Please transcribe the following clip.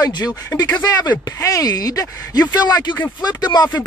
You, and because they haven't paid, you feel like you can flip them off and